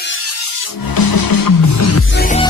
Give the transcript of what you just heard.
(no speech)